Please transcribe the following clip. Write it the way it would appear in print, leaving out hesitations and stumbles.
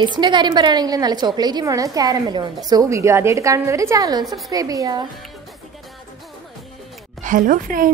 ടേസ്റ്റിന്റെ കാര്യം പറയുകയാണെങ്കിൽ നല്ല ചോക്ലേറ്റുമാണ്, കാരമലും ഉണ്ട്. സോ വീഡിയോ ആദ്യമായിട്ട് കാണുന്നവർ ചാനൽ ഒന്ന് സബ്സ്ക്രൈബ് ചെയ്യുക. Hello friends.